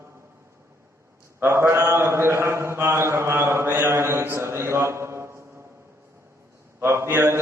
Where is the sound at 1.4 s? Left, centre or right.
Right.